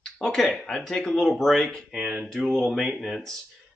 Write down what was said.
Okay, I'd take a little break and do a little maintenance.